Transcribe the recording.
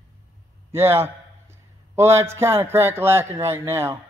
Yeah. Well, that's kind of crack-a-lacking right now.